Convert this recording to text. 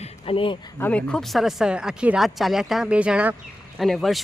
અને અમે ખૂબ સરસ આખી રાત ચાલ્યા હતા બે જણા અને વર્ષ.